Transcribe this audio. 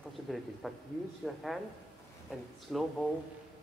Possibilities, but use your hand and slow bow.